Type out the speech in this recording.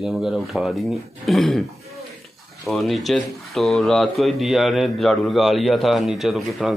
वगैरह उठा दी और नीचे तो रात को ही दिया ने झाड़ू लगा लिया था। नीचे तो कितना।